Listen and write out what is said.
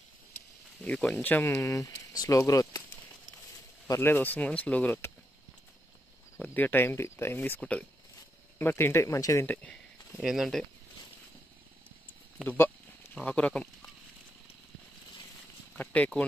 ఇది కొంచెం slow growth, పర్లేదు వస్తుంది కానీ స్లో గ్రోత్, కొద్దిగా టైం తీసుకుంటుంది. బట్ తింటాయి, మంచిగా తింటాయి. ఏంటంటే దుబ్బ ఆకు రకం, కట్టే ఎక్కువ.